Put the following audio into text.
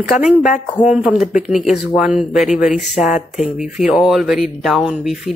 Coming back home from the picnic is one very, very sad thing. We feel all very down. We feel